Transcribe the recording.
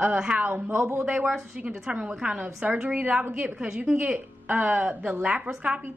how mobile they were, so she can determine what kind of surgery that I would get, because you can get the laparoscopy.